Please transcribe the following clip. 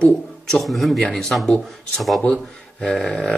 Bu çox mühümdür, yəni insan bu savabı.